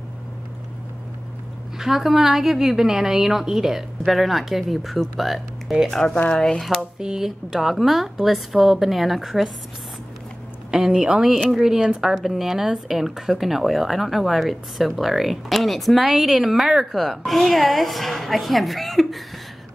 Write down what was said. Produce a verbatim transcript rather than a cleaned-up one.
How come when I give you banana, you don't eat it? Better not give you poop butt. They are by Healthy Dogma, Blissful Banana Crisps. And the only ingredients are bananas and coconut oil. I don't know why it's so blurry. And it's made in America. Hey guys, I can't breathe.